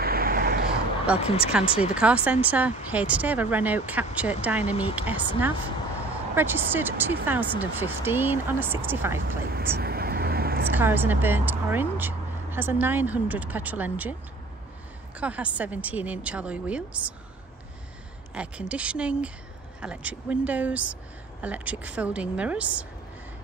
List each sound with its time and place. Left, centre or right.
0.0 s a sound: right
1.1 s speech: left
2.0 s speech: centre
6.3 s speech: centre
9.6 s vehicle: right
10.7 s speech: centre
15.1 s speech: centre
18.3 s speech: centre